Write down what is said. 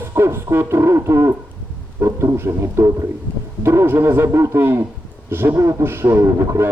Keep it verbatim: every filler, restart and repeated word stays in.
Московську отруту. О, друже мій добрий, друже незабутий, живу душею в Україні.